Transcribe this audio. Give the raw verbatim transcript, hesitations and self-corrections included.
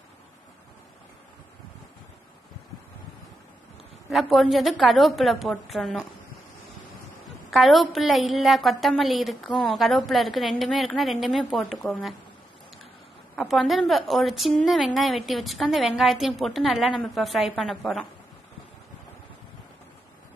நல்லா பொரிஞ்சது கருவேப்பிலை போட்டுறணும். கருவேப்பிலை இல்லை கொத்தமல்லி இருக்கும், கருவேப்பிலை இருக்குது, ரெண்டுமே இருக்குன்னா ரெண்டுமே போட்டுக்கோங்க. அப்போ வந்து நம்ம ஒரு சின்ன வெங்காயம் வெட்டி வச்சுக்கோ, அந்த வெங்காயத்தையும் போட்டு நல்லா நம்ம இப்போ ஃப்ரை பண்ண போகிறோம்.